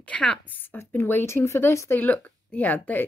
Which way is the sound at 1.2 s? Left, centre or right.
Left.